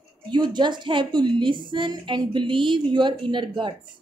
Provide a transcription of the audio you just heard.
You just have to listen and believe your inner guts.